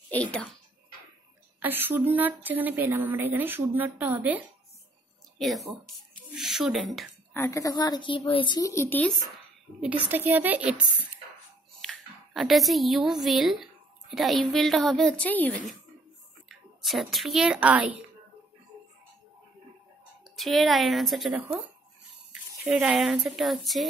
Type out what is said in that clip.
এইটা। আর should not যেখানে পেলাম আমরা, এখানে শুড নটটা হবে, এই দেখো, শুডন্ট। আর একটা দেখো আর কি পেয়েছি, it is. ইট ইজটা কি হবে? ইটস. আর এটা হচ্ছে you will, এটা ইউ উইলটা হবে হচ্ছে you will. আচ্ছা, থ্রি এর আই অ্যান্সারটা দেখো, থ্রি এর আই অ্যান্সারটা হচ্ছে।